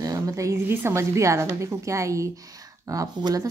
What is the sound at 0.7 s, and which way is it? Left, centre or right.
A woman's voice, right.